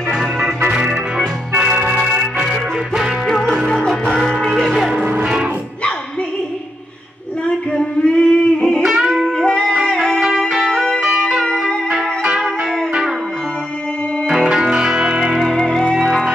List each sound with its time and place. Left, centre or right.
0.1 s organ: centre
1.8 s music: centre
3.3 s music: centre
5.2 s music: centre
7.4 s a sound: centre
8.8 s music: centre
9.9 s music: centre
10.5 s music: centre
14.2 s music: centre
15.4 s music: centre
16.0 s music: centre